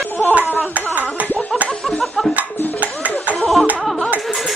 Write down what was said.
哇塞！哇！